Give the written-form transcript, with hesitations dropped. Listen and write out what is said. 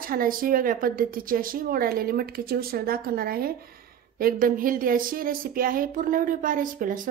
छान अशी वेगळ्या पद्धतीची अशी मोड आलेली मटकीची उसळ दाखवणार आहे. एकदम हेल्दी अशी रेसिपी आहे. पूर्ण व्हिडिओ पहा रेसिपीला.